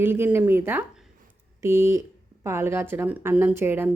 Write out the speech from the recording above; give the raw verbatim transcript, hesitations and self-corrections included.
గిన్నె మీద టీ, పాలు కాచడం, అన్నం చేయడం.